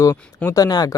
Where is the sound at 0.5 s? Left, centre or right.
Left.